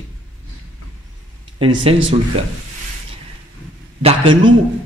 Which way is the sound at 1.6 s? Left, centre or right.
Centre.